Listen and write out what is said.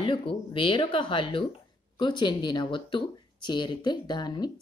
హల్లుకు వేరొక హల్లుకు చెందిన ఒత్తు చేరితే దాన్ని